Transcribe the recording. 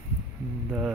And